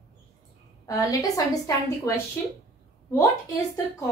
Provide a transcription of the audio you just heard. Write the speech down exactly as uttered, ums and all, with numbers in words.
Uh, let us understand the question. What is the